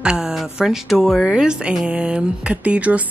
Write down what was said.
French doors and cathedral